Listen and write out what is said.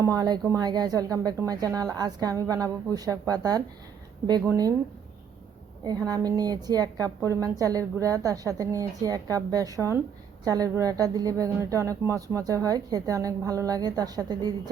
আসসালামু আলাইকুম, hi guys, welcome back to my channel. আজকে আমি বানাবো পুঁইশাক পাতার বেগুনি। এখানে আমি নিয়েছি 1 কাপ পরিমাণ চালের গুঁড়া, তার সাথে নিয়েছি 1 কাপ বেসন। চালের গুঁড়াটা দিলে বেগুনিটা অনেক মচমচে হয়, খেতে অনেক ভালো লাগে। তার সাথে দিয়ে দিচ্ছি।